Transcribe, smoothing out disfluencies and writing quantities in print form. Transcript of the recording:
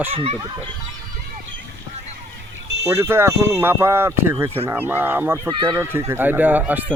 আসন পেতে পারে? ওটা তো এখন মাপা ঠিক হয়েছে না, আমার পক্ষে আরও ঠিক হয়েছে না। আইডিয়া আসছে।